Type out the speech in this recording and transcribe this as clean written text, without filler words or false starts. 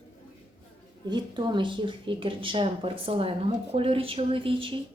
Від Tommy Hilfiger джемпер в зеленому кольорі чоловічий.